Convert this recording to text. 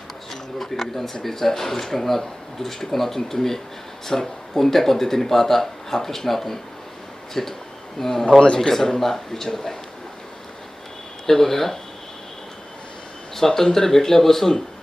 मंगरुळपीर विधानसभेचा दृष्टिकोनातून तुम्ही सर कोणत्या पद्धतीने पाहता, हा प्रश्न आपण थेट भावनाच विचारतो. सरांना विचारत आहे. हे बघा, स्वातंत्र्य भेटल्यापासून.